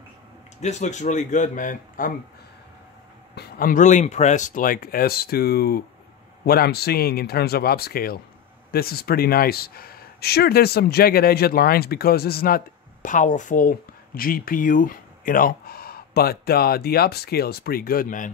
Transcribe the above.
This looks really good, man. I'm really impressed, like, as to what I'm seeing in terms of upscale. This is pretty nice. Sure, there's some jagged edged lines because this is not powerful GPU, you know, but the upscale is pretty good, man.